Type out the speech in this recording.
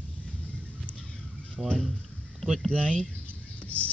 Von Kutlay.